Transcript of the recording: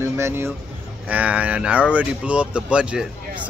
New menu, and I already blew up the budget.